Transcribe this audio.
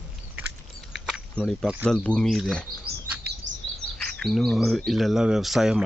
ನೋಡಿ, ಪಕ್ಕದಲ್ಲಿ ಭೂಮಿ ಇದೆ. ಇನ್ನೂ ಇಲ್ಲೆಲ್ಲ ವ್ಯವಸಾಯ.